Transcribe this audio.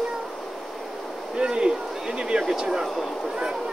Vieni, vieni via che c'è l'acqua lì per terra.